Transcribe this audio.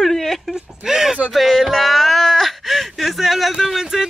Pela. Yo estoy hablando muy en